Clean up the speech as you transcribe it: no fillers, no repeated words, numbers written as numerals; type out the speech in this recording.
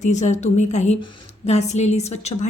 जर तुम्ही काही घासलेली स्वच्छ भांडी.